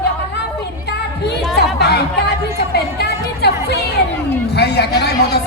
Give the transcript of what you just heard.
ยามาฮ่าฟินกล้าที่จะไปกล้าที่จะเป็นกล้าที่จะฟิน ใครอยากจะได้มอเตอร์